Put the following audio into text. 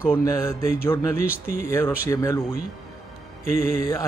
Con dei giornalisti ero assieme a lui e